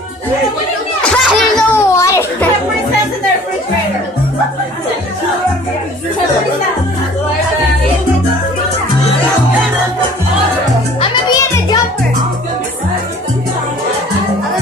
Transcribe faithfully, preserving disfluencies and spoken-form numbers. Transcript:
There's no water. Capri Suns in the refrigerator. I'm gonna be in a jumper.